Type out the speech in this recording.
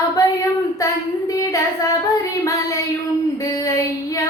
அபயம் தந்திட சபரிமலையுண்டு ஐயா.